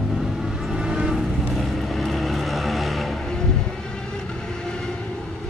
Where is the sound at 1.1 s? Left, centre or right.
Centre.